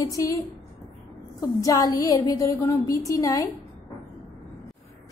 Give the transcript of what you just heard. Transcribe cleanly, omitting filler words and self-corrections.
খুব জালি, এর ভেতরে কোনো বিচি নাই।